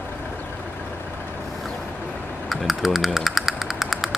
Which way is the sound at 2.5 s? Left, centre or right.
Centre.